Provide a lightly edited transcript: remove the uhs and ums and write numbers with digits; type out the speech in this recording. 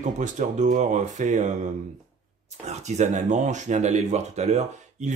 Composteur dehors fait artisanalement, je viens d'aller le voir tout à l'heure. Il